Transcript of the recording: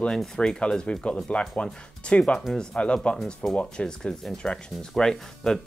In three colors. We've got the black one, two buttons. I love buttons for watches because interaction's great. The